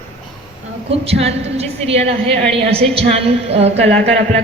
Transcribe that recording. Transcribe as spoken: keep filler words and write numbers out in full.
खूप छान तुमची सिरियल आहे आणि असे छान अ, कलाकार आपल्या.